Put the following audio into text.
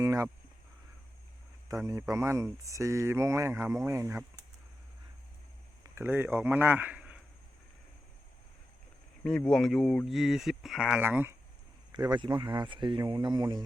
นะครับ ตอนนี้ประมาณ4 โมงแลง5 โมงแลงนะครับ ก็เลยออกมาหน้า มีบ่วงอยู่25หลัง เลยว่าสิมาหาใส่หนูน้ำหมูนี่